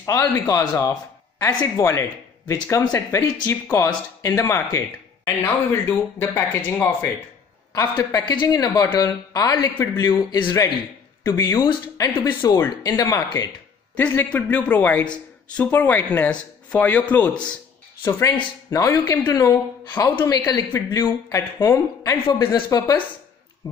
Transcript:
All because of acid wallet, which comes at very cheap cost in the market. And now we will do the packaging of it. After packaging in a bottle, our liquid blue is ready to be used and to be sold in the market. This liquid blue provides super whiteness for your clothes. So friends, now you came to know how to make a liquid blue at home and for business purpose.